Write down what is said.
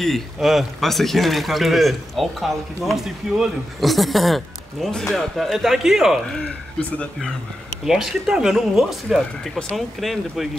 Ah. Passa aqui na minha cabeça. Olha o calo aqui. Nossa, tem piolho. Nossa, viado. Tá aqui, ó. Isso dá pior, mano. Lógico que tá, meu. No rosto, viado. Tem que passar um creme depois aqui.